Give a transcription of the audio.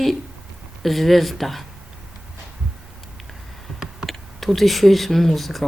Звезда. Тут еще есть музыка.